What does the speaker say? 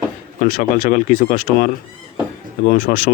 এখন সকাল সকাল কিছু কাস্টমার এবং সবসময়।